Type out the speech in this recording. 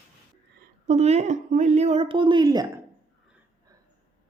പൊതുവേ വലിയ കുഴപ്പമൊന്നുമില്ല.